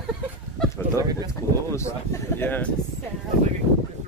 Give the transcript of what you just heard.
But no, it's closed. Yeah.